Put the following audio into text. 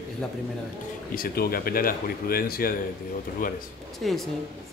Es la primera vez. Y se tuvo que apelar a la jurisprudencia de otros lugares. Sí, sí.